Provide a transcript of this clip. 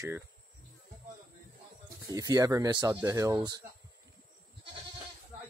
If you ever miss out the hills.